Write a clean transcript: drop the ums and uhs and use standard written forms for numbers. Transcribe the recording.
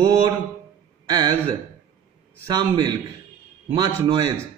More as some milk, much noise.